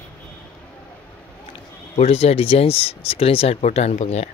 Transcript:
பிடிச்ச designs screenshot போட்டு அனுப்புங்க.